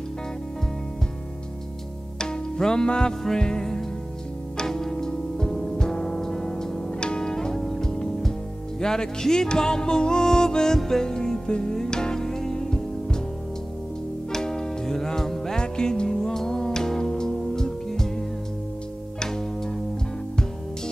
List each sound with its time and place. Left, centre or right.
2.1 s music: centre
6.9 s music: left
14.3 s music: centre
19.1 s music: centre